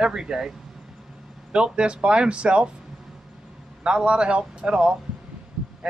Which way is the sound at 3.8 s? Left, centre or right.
Right.